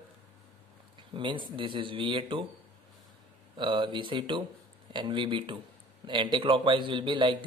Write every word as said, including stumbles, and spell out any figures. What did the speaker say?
Means this is V A two, uh, V C two and V B two. Anti-clockwise will be like